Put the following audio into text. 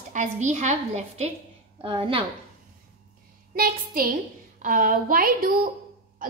As we have left it now. Next thing, why do